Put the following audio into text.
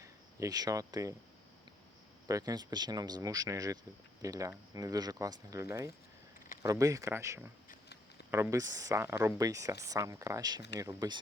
Якщо ти по якимось причинам змушений жити біля не дуже класних людей, роби їх кращими. Робися сам кращим і робися.